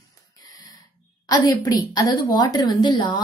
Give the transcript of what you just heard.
அது எப்படி? அதாவது வாட்டர் வந்து